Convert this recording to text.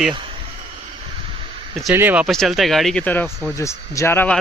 तो चलिए वापस चलते हैं गाड़ी की तरफ। वो जो जारावा।